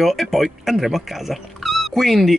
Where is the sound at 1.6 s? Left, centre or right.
Centre.